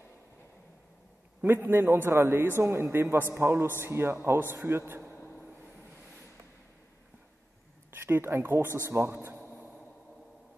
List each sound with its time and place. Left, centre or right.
1.4 s a man's voice: right
7.9 s a man's voice: right